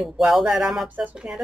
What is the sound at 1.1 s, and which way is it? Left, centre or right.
Speech, centre.